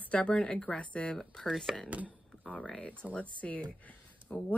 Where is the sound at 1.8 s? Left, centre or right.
Right.